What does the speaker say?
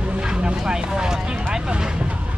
ดับไฟบ่ ยืมอ้ายปลาหมึก